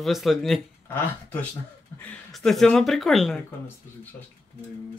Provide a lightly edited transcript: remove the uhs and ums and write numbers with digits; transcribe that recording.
Выслать дней. А, точно. Кстати, она прикольная. Прикольно сложить шашки.